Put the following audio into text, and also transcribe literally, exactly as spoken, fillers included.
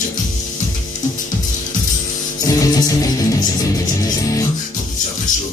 Muszę zrobić jakiś ruch. Powiedziałem.